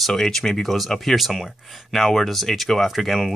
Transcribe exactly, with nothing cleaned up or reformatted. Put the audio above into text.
So h maybe goes up here somewhere. Now where does h go after gamma?